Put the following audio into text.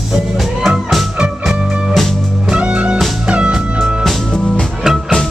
(no speech)